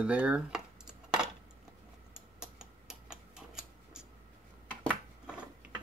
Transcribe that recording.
There.